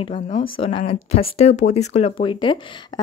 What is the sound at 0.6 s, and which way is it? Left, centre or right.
Speech, left.